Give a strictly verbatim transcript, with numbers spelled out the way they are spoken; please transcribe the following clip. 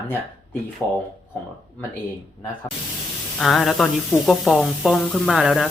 ำเนี่ยตีฟองของมันเองนะครับ อ่าแล้วตอนนี้ฟูก็ฟองป้องขึ้นมาแล้วนะ